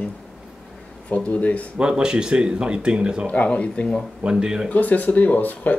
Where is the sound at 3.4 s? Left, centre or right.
Left.